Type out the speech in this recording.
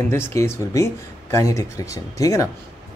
In this case will be kinetic friction, ठीक है ना।